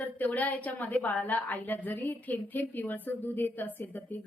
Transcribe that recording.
तर तेवढ्या याच्यामध्ये बाळाला आईला जरी थेंब थेंब पिवळसर दूध येत असेल तर ते.